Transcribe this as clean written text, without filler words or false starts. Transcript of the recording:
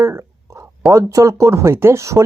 অঞ্চল কোণ হইতে।